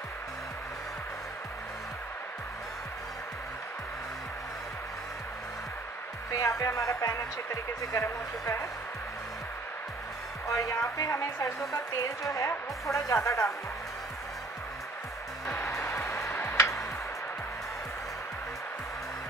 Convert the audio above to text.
तो यहाँ पे हमारा पैन अच्छे तरीके से गर्म हो चुका है और यहाँ पे हमें सरसों का तेल जो है वो थोड़ा ज़्यादा डालना है।